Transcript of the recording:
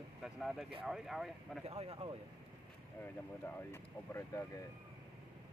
តែស្នើទៅគេឲ្យឲ្យ គេឲ្យឲ្យ អឺចាំមើលទៅឲ្យ operator គេ។